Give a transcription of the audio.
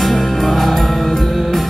Noir.